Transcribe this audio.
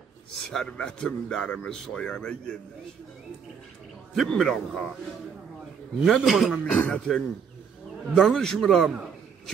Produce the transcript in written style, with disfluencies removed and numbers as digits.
Sərvətim dərimi soyana gedir. Demirəm ha, nədir bana minnətin? Danışmıram.